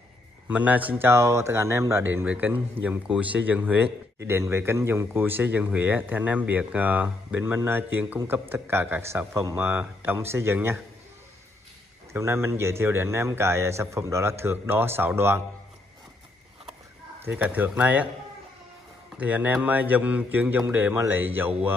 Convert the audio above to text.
Mình xin chào tất cả anh em đã đến với kênh Dụng cụ xây dựng Huế. Thì đến với kênh Dụng cụ xây dựng Huế thì anh em biết bên mình chuyên cung cấp tất cả các sản phẩm trong xây dựng nha. Thì hôm nay mình giới thiệu đến anh em cái sản phẩm đó là thước đo 6 đoạn. Thì cái thước này á thì anh em chuyên dùng để mà lấy dấu.